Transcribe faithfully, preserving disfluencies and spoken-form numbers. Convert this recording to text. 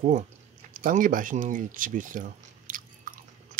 고 딴 게 맛있는 게 집이 있어요.